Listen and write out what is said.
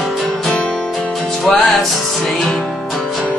Twice the same.